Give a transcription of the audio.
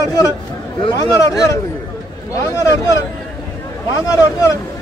600 600 600 600.